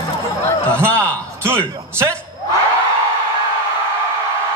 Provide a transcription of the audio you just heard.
자, 하나, 둘, 셋!